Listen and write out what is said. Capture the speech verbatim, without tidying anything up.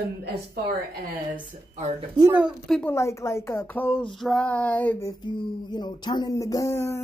Um, as far as our department. You know, people like, like uh, clothes drive, if you, you know, turn in the gun.